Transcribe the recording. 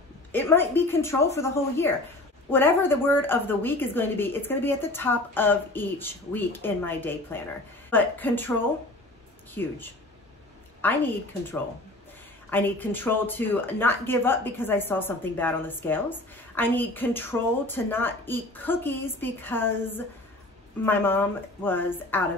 It might be control for the whole year. Whatever the word of the week is going to be, it's going to be at the top of each week in my day planner. But control, huge. I need control. I need control to not give up because I saw something bad on the scales. I need control to not eat cookies because my mom was out of